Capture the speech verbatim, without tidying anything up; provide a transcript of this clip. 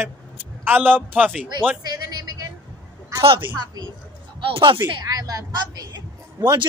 I love Puffy. What? Wait, Say the name again. Puffy. Puffy. Puffy. Oh, Say I love Puffy. One.